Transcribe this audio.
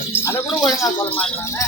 அதை கூட ஒழுங்கா சொல்ல மாட்டானே.